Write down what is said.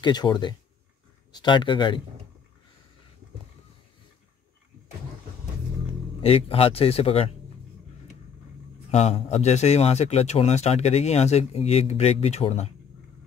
के छोड़ दे। स्टार्ट कर गाड़ी, एक हाथ से इसे पकड़। हाँ, अब जैसे ही वहाँ से क्लच छोड़ना स्टार्ट करेगी, यहाँ से ये ब्रेक भी छोड़ना।